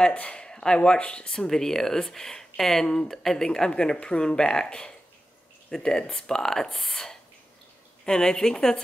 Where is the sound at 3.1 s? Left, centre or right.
Centre.